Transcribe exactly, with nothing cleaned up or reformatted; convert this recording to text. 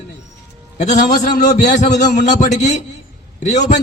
గత సంవత్సరంలో బీఆర్ఎస్ ప్రభుత్వం ఉన్నప్పటికీ రీఓపెన్.